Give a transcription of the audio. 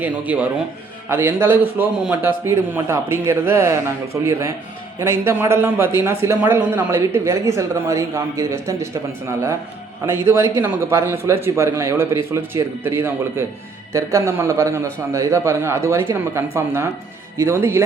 நோக்கி வரும். அது எந்த அளவுக்கு ஸ்லோ மூமெண்ட்டாக ஸ்பீடு மூமெண்ட்டாக அப்படிங்கிறத நாங்கள் சொல்லிடுறேன். ஏன்னா இந்த மாடல்லாம் பார்த்தீங்கன்னா சில மாடல் வந்து நம்மளை விட்டு விலகி செல்கிற மாதிரியும் காமிக்குது வெஸ்டர்ன் டிஸ்டர்பன்ஸ்னால. ஆனால் இது வரைக்கும் நமக்கு பாருங்கள், சுழற்சி பாருங்களேன், எவ்வளோ பெரிய சுழற்சி இருக்குது தெரியுதா உங்களுக்கு? தெற்கந்தமானில் பாருங்கள், அந்த இதை பாருங்கள், அது வரைக்கும் நம்ம கன்ஃபார்ம் தான். இது வந்து.